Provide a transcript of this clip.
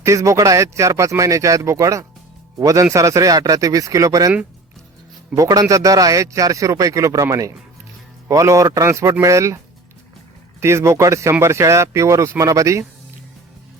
30 बोकड आहेत, 4-5 महिन्याचे आहेत बोकड. वजन सरासरी 18 ते 20 किलोपर्यंत. बोकडांचा दर आहे 400 रुपये किलोप्रमाणे. All over transport मिळेल. 30 बोकड, 100 शेळ्या, प्युअर उस्मानाबादी.